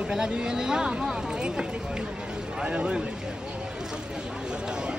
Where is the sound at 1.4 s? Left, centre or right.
Right.